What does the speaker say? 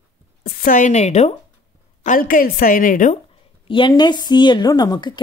சயனைடும் alkyl சயனைடும் NaCl நமக்கு.